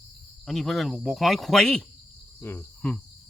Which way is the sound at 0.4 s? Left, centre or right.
Centre.